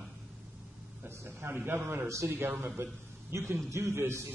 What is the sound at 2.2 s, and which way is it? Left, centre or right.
Speech, right.